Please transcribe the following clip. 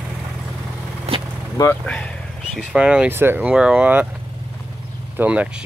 But she's finally sitting where I want. Till next year.